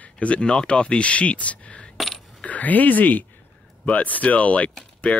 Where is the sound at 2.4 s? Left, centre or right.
Left.